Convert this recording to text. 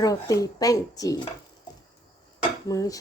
โรตีแป้งจี่ มื้อ